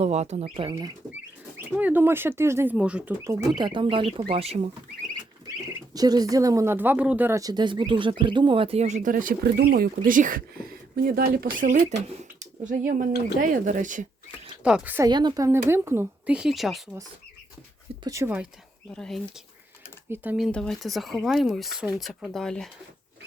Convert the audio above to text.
Маловато, напевне. Ну, я думаю, що тиждень зможуть тут побути, а там далі побачимо. Чи розділимо на два брудера, чи десь буду вже придумувати. Я вже, до речі, придумаю, куди ж їх мені далі поселити. Вже є в мене ідея, до речі. Так, все, я, напевне, вимкну. Тихий час у вас. Відпочивайте, дорогенькі. Вітамін давайте заховаємо від сонця подалі.